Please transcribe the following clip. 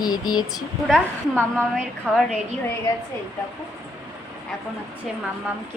দিয়ে দিয়েছি। পুরা মাম্মামের খাবার রেডি হয়ে গেছে, এই দেখো। এখন হচ্ছে মাম্মামকে।